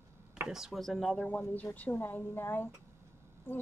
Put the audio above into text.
This was another one. These are $2.99.